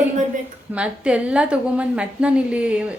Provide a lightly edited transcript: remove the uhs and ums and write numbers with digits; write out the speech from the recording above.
ಮತ್ತೆಲ್ಲ ತೊಗೊಂಬಂದು ಮತ್ತೆ ನಾನು ಇಲ್ಲಿ.